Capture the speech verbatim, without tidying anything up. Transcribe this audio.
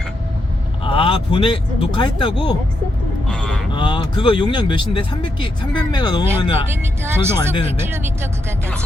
아, 보내 녹화했다고? 아, 그거 용량 몇인데? 삼백 기 삼백 메가 넘으면 약 오백 미터 앞 전송 안 시속 되는데? 백 킬로미터 구간 단속.